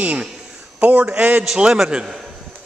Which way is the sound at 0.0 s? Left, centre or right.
Right.